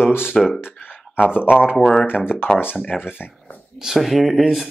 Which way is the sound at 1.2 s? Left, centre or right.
Centre.